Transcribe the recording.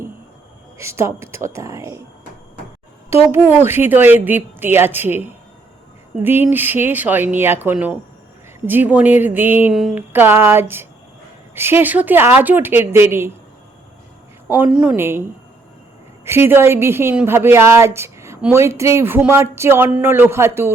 স্তব্ধতায়। তবুও হৃদয়ে দীপ্তি আছে। দিন শেষ হয়নি এখনো। জীবনের দিন কাজ শেষ হতে আজও ঢের দেরি। অন্ন নেই। হৃদয়বিহীনভাবে আজ মৈত্রেয়ী ভূমার চেয়ে অন্ন লোভাতুর।